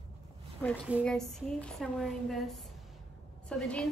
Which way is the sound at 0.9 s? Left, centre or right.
Centre.